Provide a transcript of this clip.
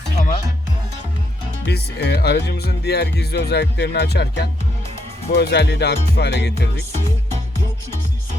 Ama biz aracımızın diğer gizli özelliklerini açarken bu özelliği de aktif hale getirdik.